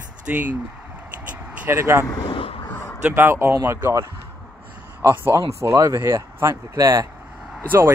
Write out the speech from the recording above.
15 kilogram dumbbell. Oh my god. I thought I'm going to fall over here. Thankfully Claire is always.